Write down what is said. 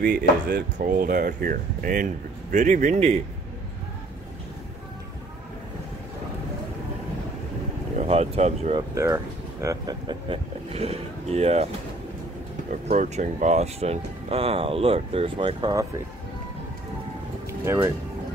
Is it cold out here? And very windy. The hot tubs are up there. Yeah. Approaching Boston. Ah, look, there's my coffee. Anyway.